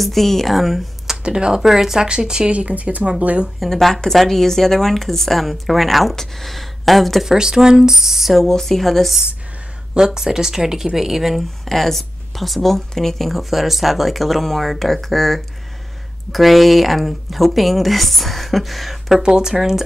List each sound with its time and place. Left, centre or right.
0.0 s speech: centre
1.1 s speech: centre
2.0 s speech: centre
2.5 s speech: right
3.7 s speech: centre
7.2 s speech: centre
8.5 s speech: centre
9.9 s speech: centre
19.1 s speech: centre